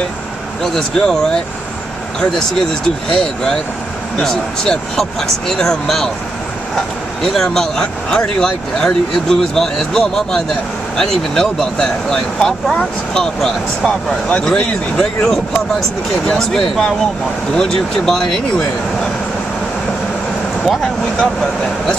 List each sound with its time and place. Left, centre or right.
0.7 s speech: centre
3.1 s speech: centre
7.3 s speech: centre
20.6 s vehicle: centre